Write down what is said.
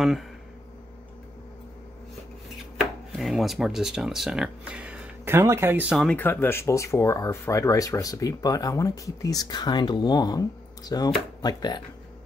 And once more just down the center. Kind of like how you saw me cut vegetables for our fried rice recipe, but I want to keep these kind of long, so like that.